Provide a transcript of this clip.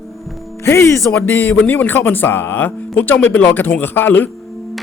เฮ้ย สวัสดี วันนี้วันเข้าพรรษา พวกเจ้าไม่ไปลอยกระทงกับข้าหรือ?